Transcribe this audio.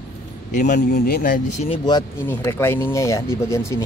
Jadi maju mundur. Nah, di sini buat ini recliningnya ya di bagian sini.